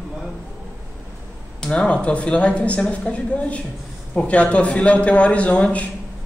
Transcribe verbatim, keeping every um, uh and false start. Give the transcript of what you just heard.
Não, a tua fila vai crescer, vai ficar gigante. Porque a tua fila é o teu horizonte.